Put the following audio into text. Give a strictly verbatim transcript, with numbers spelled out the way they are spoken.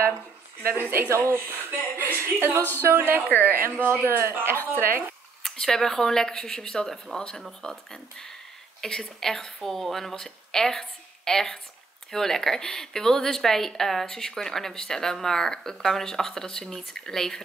We hebben het eten al op. Het was zo lekker en we hadden echt trek. Dus we hebben gewoon lekker sushi besteld en van alles en nog wat. En ik zit echt vol en het was echt, echt heel lekker. We wilden dus bij uh, Sushi Corner Arnhem bestellen, maar we kwamen dus achter dat ze niet leveren.